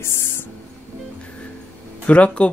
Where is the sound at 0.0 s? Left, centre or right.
Left.